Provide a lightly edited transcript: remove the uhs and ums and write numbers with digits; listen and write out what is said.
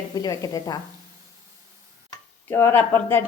അടുപ്പിൽ വെക്കട്ടെ കേട്ടോ. ചോറ് അപ്പുറത്തെ.